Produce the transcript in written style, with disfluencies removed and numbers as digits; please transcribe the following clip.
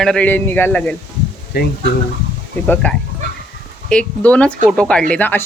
Ready, निघायला लागेल. Thank you. ते बघ काय, एक दोनच फोटो काढले ना.